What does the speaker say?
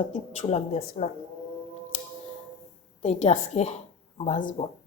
কিচ্ছু লাগতেছে না। তো এইটা আজকে ভাজবো।